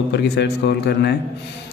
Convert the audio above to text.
ऊपर की side scroll करना है।